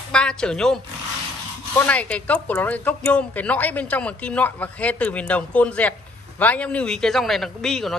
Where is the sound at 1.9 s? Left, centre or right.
Centre.